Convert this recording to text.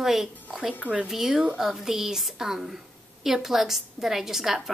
A quick review of these earplugs that I just got from